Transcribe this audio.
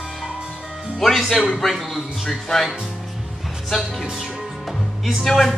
What do you say we break the losing streak, Frank? Set the kid straight. He's doing